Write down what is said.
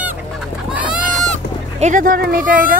এটা ধরেন, এটা।